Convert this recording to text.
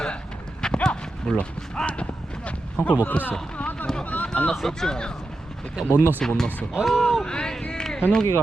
몰라. 한 골 먹혔어. 안 넣었어? 아, 못 넣었어, 못 넣었어. 현욱이가.